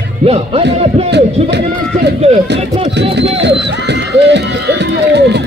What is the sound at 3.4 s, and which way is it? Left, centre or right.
Crowd, right.